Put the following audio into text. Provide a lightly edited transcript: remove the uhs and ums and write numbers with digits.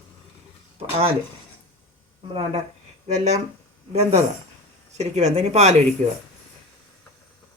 പാല് നമ്മൾ വേണ്ട, ഇതെല്ലാം വെന്തതാണ്, ശരിക്കും വെന്ത. ഇനി പാലൊഴിക്കുക.